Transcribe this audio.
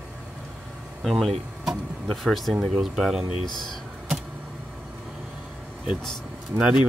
Normally, the first thing that goes bad on these, it's not even.